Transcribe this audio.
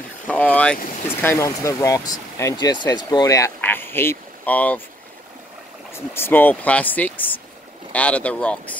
Hi, just came onto the rocks and just has brought out a heap of small plastics out of the rocks.